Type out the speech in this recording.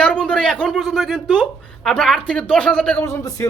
আর বন্ধুরা এখন পর্যন্ত কিন্তু আপনার 8 থেকে 10 হাজার টাকা পর্যন্ত সেল।